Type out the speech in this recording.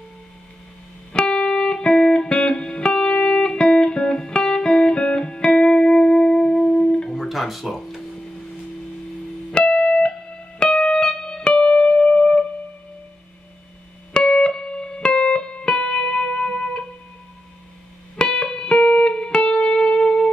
One more time, slow.